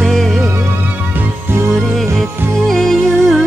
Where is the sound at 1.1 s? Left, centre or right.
Right.